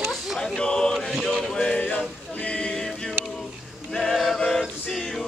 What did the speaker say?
I'm gonna go away and leave you, never to see you.